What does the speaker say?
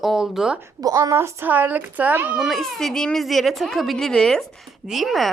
Oldu. Bu anahtarlık da bunu istediğimiz yere takabiliriz. Değil mi?